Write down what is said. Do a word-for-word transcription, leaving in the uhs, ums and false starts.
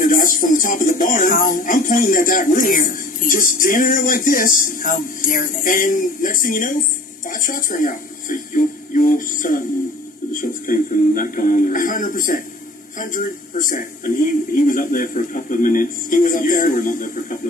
At us from the top of the barn. How I'm pointing at that roof, dare he. Just standing there like this. How dare they? And next thing you know, five shots ring out. So you're, you're certain that the shots came from that guy on the roof? A hundred percent. Hundred percent. And he, he was up there for a couple of minutes. He was up there. You saw him up there for a couple of